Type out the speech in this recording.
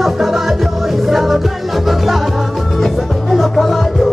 Los caballos y se adornen la pantana, que se peinen los caballos.